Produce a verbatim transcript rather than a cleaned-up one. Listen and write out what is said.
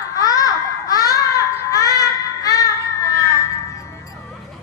आ आ आ आ।